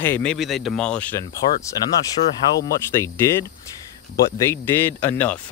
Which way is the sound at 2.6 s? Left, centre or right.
Centre.